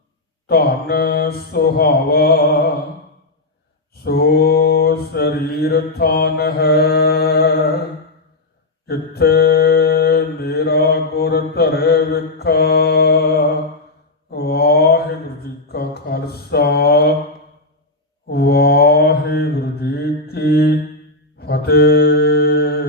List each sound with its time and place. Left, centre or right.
0.4 s mantra: left
4.0 s mantra: left
8.9 s mantra: left
15.7 s a sound: left
18.3 s mantra: left
21.3 s music: left